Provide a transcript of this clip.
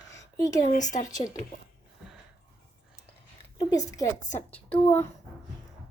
I gramy starcie duo. Lubię grać starcie duo.